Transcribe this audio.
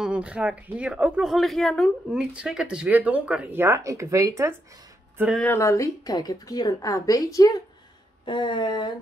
Ga ik hier ook nog een lichtje aan doen. Niet schrikken, het is weer donker. Ja, ik weet het. Tralali. Kijk, heb ik hier een AB'tje. En